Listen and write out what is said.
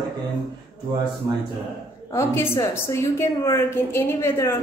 And towards my job. Okay, sir. So you can work in any weather.